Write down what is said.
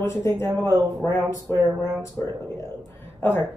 What you think down below. Round, square, round, square. Let me know. Okay.